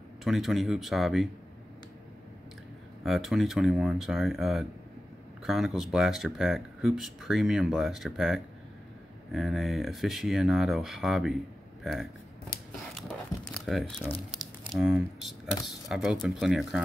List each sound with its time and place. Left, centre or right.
0.2 s speech: centre
3.0 s speech: centre
12.5 s a sound: left
13.5 s speech: centre